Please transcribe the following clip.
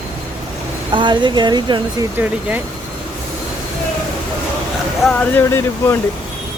ആർജ കയറിയിട്ടുണ്ട് സീറ്റ് പിടിക്കാൻ. ആർജ ഇവിടെ ഇരിപ്പുണ്ട്.